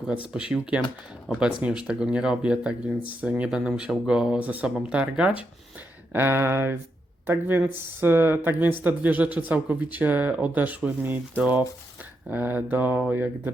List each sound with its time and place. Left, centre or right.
0.1 s speech: centre
4.4 s speech: right
6.1 s speech: right